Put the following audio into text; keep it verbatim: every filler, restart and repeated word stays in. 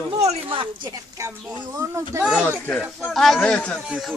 Molim, ćerka, molim. Ratke, Ajde. Nećem ti.